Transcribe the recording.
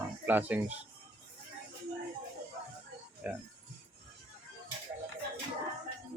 Klaseng yan.